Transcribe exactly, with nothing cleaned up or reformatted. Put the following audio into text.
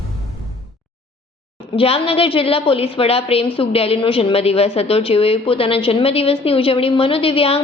જામનગર જિલ્લા પોલીસ વડા પ્રેમસુખ ડેલુનો જન્મદિવસ હતો. જેઓએ પોતાના જન્મદિવસની ઉજવણી મનોદિવ્યાંગ.